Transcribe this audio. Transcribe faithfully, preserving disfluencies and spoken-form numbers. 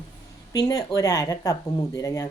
പിന്നെ ഒരു അര കപ്പ് മുതിര ഞാൻ.